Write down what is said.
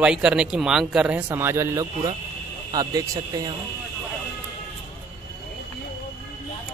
कार्रवाई करने की मांग कर रहे हैं समाज वाले लोग पूरा। आप देख सकते हैं यहाँ।